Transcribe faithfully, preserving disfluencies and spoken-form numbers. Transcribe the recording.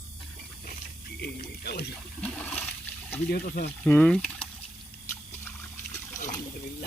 Video তো। হুম। আলহামদুলিল্লাহ।